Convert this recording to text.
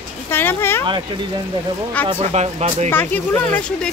তাই না ভাইয়া? আর একটা ডিজাইন দেখাবো, তারপর বাকিগুলো আমরা শুধু।